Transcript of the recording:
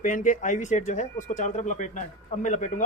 Pen के IV set जो है उसको चारों तरफ लपेटना है। अब मैं लपेटूंगा।